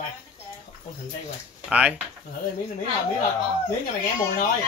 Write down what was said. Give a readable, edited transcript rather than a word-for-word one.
Con thử cây rồi. Ai? Con thử đi, miếng miếng thôi, miếng thôi. Miếng cho mày nghe mùi thôi.